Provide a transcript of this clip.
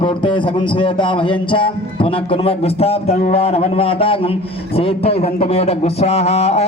పూర్తే సగుం శ్వేతామహ్యం చ పునః కుర్మగుస్తాప్తనువానవన్వాతాగం సేత్తై సంతమేత గుస్వాహ.